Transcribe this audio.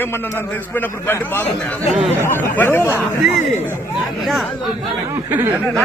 మొన్న నన్ను తెలిసిపోయినప్పుడు బండి బాగుంది, బండి బాగుంది.